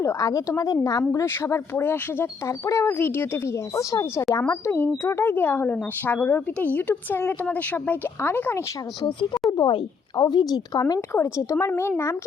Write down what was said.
আগে তোমাদের নামগুলো সবার পড়ে আসা যাক, তারপরে আবার ভিডিওতে ফিরে আসি। ও সরি সরি, আমার তো ইন্ট্রোটাই দেওয়া হলো না। সাগর অর্পিতা ইউটিউব চ্যানেলে তোমাদের সবাইকে অনেক অনেক স্বাগত। শশিতাল বয় অভিজিৎ কমেন্ট করেছে, তোমার মেয়ের নাম কি?